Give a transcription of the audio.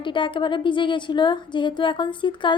মাটিটা একেবারে ভিজে গেছিলো, যেহেতু এখন শীতকাল।